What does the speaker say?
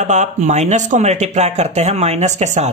जब आप माइनस को मल्टीप्लाई करते हैं माइनस के साथ।